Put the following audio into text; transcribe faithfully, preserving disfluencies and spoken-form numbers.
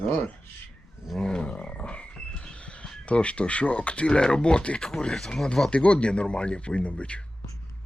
No. Toż to szok, tyle roboty, kurde, to na dwa tygodnie normalnie powinno być.